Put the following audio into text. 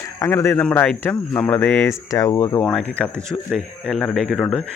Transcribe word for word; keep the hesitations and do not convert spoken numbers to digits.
അങ്ങനെ ദേ നമ്മുടെ item നമ്മളതേ stove ഒക്കെ ഓണാക്കി കത്തിച്ചു. ദേ എല്ലാം റെഡിയാക്കിയിട്ടുണ്ട്.